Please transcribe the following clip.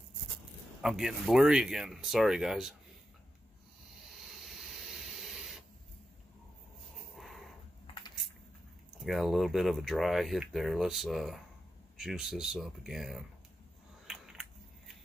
I'm getting blurry again. Sorry, guys. Got a little bit of a dry hit there. Let's juice this up again.